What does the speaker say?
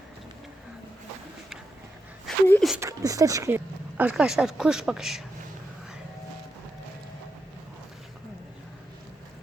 Şimdi üste çıkıyor. Arkadaşlar, kuş bakışı.